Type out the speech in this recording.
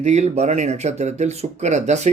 திதியில் பரணி நட்சத்திரத்தில் சுக்கிர தசை.